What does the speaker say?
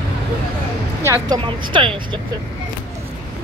Jak to mam szczęście, ty.